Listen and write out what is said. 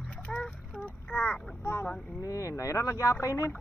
Bukan ini. Naira lagi apa ini?